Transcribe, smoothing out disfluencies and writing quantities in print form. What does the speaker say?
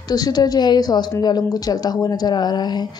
दूसरी तरफ जो है ये सॉस में जो को चलता हुआ नज़र आ रहा है।